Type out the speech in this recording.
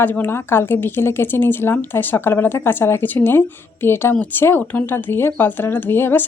কাচবো না, কালকে বিকেলে কেচে নিয়েছিলাম, তাই সকালবেলাতে কাচার আর কিছু নেই। পিঁড়েটা মুছে উঠোনটা ধুয়ে কলতলাটা ধুয়ে এবার।